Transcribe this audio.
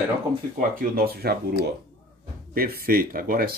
Olha como ficou aqui o nosso jaburu, ó. Perfeito. Agora é